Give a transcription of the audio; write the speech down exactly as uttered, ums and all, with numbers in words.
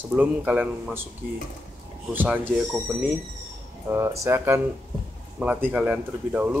Sebelum kalian memasuki perusahaan J E Company, eh, saya akan melatih kalian terlebih dahulu.